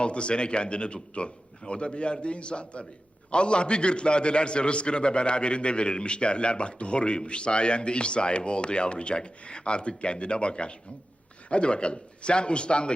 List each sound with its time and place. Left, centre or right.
0.0 s a man's voice: left